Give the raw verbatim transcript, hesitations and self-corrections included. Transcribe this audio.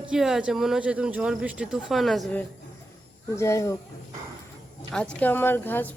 কি হয়েছে, মনে হচ্ছে একদম ঝড় বৃষ্টি তুফান আসবে। যাই হোক, আজকে আমার ঘাস।